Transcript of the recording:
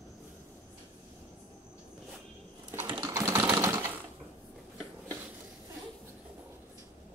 (no speech)